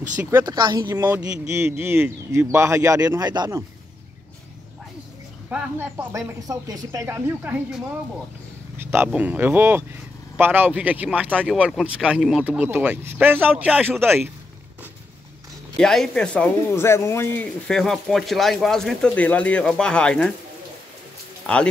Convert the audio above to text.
Uns 50 carrinhos de mão de barra de areia não vai dar, não. Mas barro não é problema, que só o quê? Se pegar 1000 carrinhos de mão, eu boto. Tá bom, eu vou parar o vídeo aqui, mais tarde eu olho quantos carrinhos de mão tu botou aí. Se precisar, eu te ajudo aí. E aí, pessoal, o Zé Nunes fez uma ponte lá em Guasventas dele, ali a barragem, né? Ali.